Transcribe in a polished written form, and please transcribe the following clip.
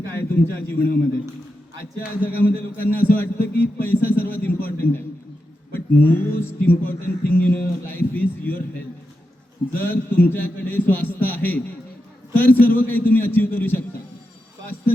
काय तुमच्या जीवनामध्ये? आजच्या जगामध्ये लोकांना असं वाटतं की पैसा सर्वात इम्पॉर्टंट आहे, but most important thing in your life is your health. जर तुमच्याकडे स्वास्थ्य आहे तर सर्व काही तुम्ही अचीव करू शकता. स्वास्थ्य.